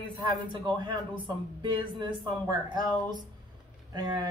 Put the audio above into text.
Having to go handle some business somewhere else. And